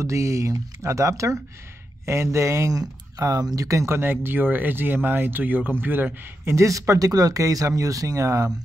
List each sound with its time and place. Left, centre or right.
0.0 s speech: right
2.8 s speech: right
6.4 s speech: right